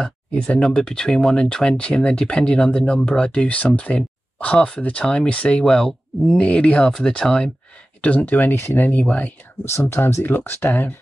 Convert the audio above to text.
is a number between 1 and 20, and then depending on the number, I do something. Half of the time, you see, well, nearly half of the time, it doesn't do anything anyway. Sometimes it looks down.